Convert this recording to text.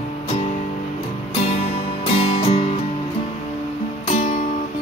(no speech)